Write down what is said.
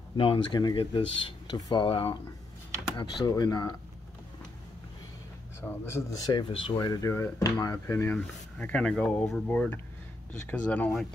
No one's gonna get this to fall out. Absolutely not. So this is the safest way to do it, in my opinion. I kind of go overboard just because I don't like